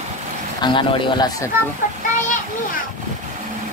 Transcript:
ᱟᱝᱜᱟᱱᱣᱟᱲᱤ ᱣᱟᱞᱟ ᱥᱟᱹᱛᱩ᱾